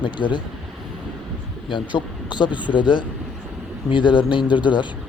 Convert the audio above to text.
Ekmekleri yani çok kısa bir sürede midelerine indirdiler.